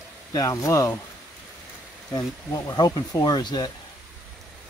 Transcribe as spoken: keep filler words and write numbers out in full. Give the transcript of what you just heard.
down low. And what we're hoping for is that